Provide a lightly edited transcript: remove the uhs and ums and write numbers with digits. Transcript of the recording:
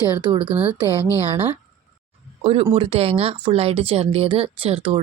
ചേർത്ത് കൊടുക്കുന്നത് തേങ്ങയാണ്. ഒരു മുറി തേങ്ങ ഫുള്ളായിട്ട് ചിരണ്ടിയത് ചേർത്ത് കൊടുക്കും.